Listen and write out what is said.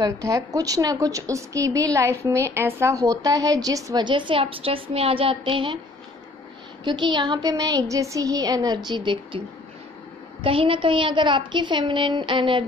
करता है, कुछ ना कुछ उसकी भी लाइफ में ऐसा होता है जिस वजह से आप स्ट्रेस में आ जाते हैं। क्योंकि यहाँ पे मैं एक जैसी ही एनर्जी देखती हूँ। कहीं ना कहीं अगर आपकी फेमिनिन एनर्जी।